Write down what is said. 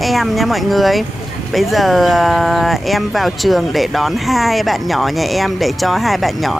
Em nha mọi người. Bây giờ em vào trường để đón hai bạn nhỏ nhà em để cho hai bạn nhỏ.